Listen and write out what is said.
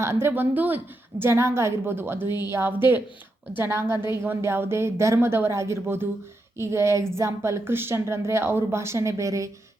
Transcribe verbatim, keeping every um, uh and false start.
ಅಂದರೆ ಒಂದು ಜನಾಂಗ ಆಗಿರ್ಬೋದು, ಅದು ಯಾವುದೇ ಜನಾಂಗ ಅಂದರೆ ಈಗ ಒಂದು ಯಾವುದೇ ಧರ್ಮದವರಾಗಿರ್ಬೋದು. ಈಗ ಎಕ್ಸಾಂಪಲ್ ಕ್ರಿಶ್ಚನ್ರಂದರೆ ಅವ್ರ ಭಾಷೆಯೇ ಬೇರೆ.